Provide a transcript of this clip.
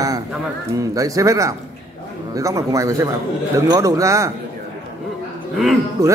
Ừ, đấy, xếp hết vào. Cái góc nào của mày phải xếp vào. Đừng có đổ ra. Đổ.